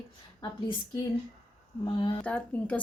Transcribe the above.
आपली स्किन मग पिंक.